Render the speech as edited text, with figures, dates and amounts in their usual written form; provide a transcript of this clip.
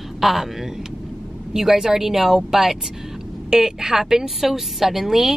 You guys already know, but it happened so suddenly.